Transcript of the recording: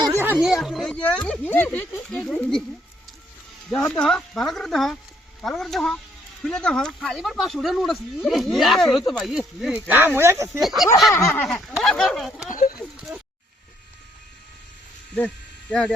এই যে। দেখো দেখো, ভালো করে দেখো, ভালো করে দেখো, খুলে দেখো। খালি বার 500 টাকা নোট আছে। আসলে তো ভাই। কাম হয়ে গেছে। দে।